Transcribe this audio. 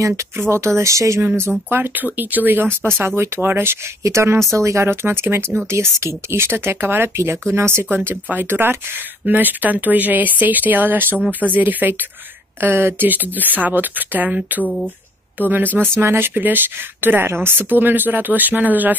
Por volta das 6 menos um quarto e desligam-se passado 8 horas e tornam-se a ligar automaticamente no dia seguinte. Isto até acabar a pilha, que eu não sei quanto tempo vai durar, mas portanto hoje é sexta e elas já estão a fazer efeito desde o sábado, portanto pelo menos uma semana as pilhas duraram. Se pelo menos durar 2 semanas eu já